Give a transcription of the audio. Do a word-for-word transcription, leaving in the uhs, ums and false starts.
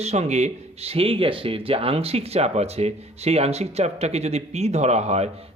সঙ্গে সেই গ্যাসের যে আংশিক চাপ আছে, সেই আংশিক চাপটাকে যদি পি ধরা হয়।